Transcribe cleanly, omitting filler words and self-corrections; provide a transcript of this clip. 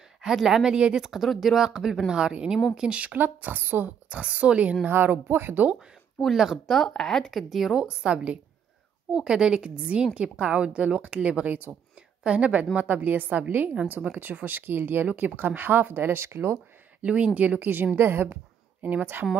هاد العملية دي تقدروا ديروها قبل بنهار، يعني ممكن الشكلاط تخصو ليه النهار بوحدو ولا غدا عاد كديروا الصابلي، وكذلك التزيين كيبقى عاود الوقت اللي بغيتو. فهنا بعد ما طاب ليا الصابلي هانتوما كتشوفوا الشكل ديالو كيبقى محافظ على شكله، اللوين ديالو كيجي مذهب، يعني ما تحمر.